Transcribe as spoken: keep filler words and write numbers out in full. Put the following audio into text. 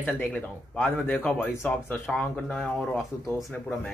चल देख लेता हूँ। बाद में देखा भाई साहब शशांक ने और आशुतोष ने पूरा मैच।